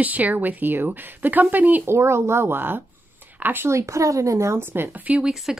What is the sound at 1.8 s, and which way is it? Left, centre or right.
Speech, right.